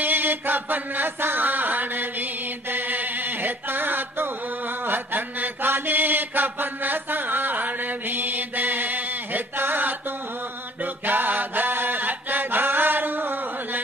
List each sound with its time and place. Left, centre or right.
0.0 s chant: right
2.7 s a sound: right
4.8 s mantra: right